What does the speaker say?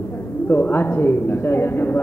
তো আছে।